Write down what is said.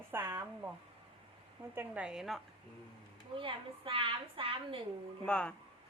3บ่ มันจังใดเนาะ หนูอยากมัน 331 บ่